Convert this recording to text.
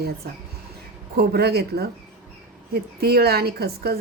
याचा खोबरं घेतलं, हे तीळ आणि खसखस.